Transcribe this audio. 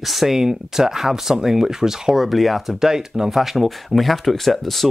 seen to have something which was horribly out of date and unfashionable, and we have to accept that